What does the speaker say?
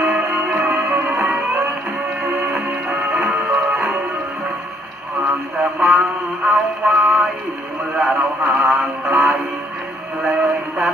ความจะฟังเอาไว้เมื่อเราห่างไกล เพลงจะ